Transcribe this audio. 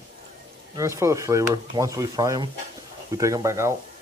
And it's for the flavor. Once we fry them, we take them back out.